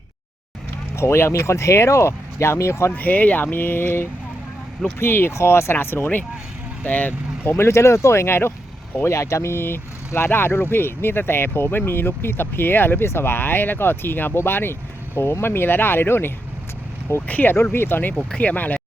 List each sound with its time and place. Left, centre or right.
0.9 s speech: left
2.9 s speech: left
7.5 s speech: left